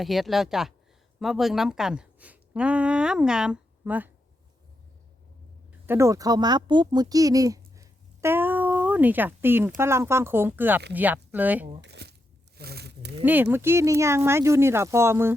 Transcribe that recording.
เห็ดแล้วจ้ะ มาเบิ่งนำกัน งามงาม มา กระโดดเข้ามาปุ๊บเมื่อกี้นี่ แต้วนี่จ้ะ ตีนฝรั่งฝั่งโขงเกือบเหยียบเลย โอ้ นี่เมื่อกี้นี่ย่างมาอยู่นี่ล่ะพ่อมึง